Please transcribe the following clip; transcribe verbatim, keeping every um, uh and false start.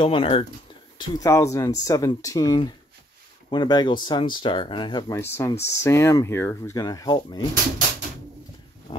Filming our two thousand seventeen Winnebago Sunstar, and I have my son Sam here who's gonna help me.